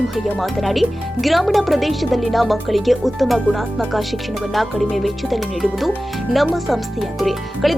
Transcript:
ಮಾತನಾಡಿ, ಗ್ರಾಮೀಣ ಪ್ರದೇಶದಲ್ಲಿನ ಮಕ್ಕಳಿಗೆ ಉತ್ತಮ ಗುಣಾತ್ಮಕ ಶಿಕ್ಷಣವನ್ನ ಕಡಿಮೆ ವೆಚ್ಚದಲ್ಲಿ ನೀಡುವುದು ನಮ್ಮ ಸಂಸ್ಥೆಯ ಗುರಿ. ಕಳೆದ